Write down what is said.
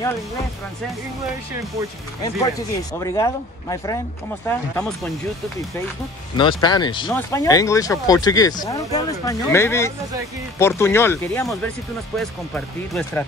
Inglés, francés. English and Portuguese. En portugués. Obrigado, my friend. ¿Cómo está? Estamos con YouTube y Facebook. No Spanish. No español. English or Portuguese. Claro que hablo español. Maybe Portuñol. Queríamos ver si tú nos puedes compartir tu estrategia.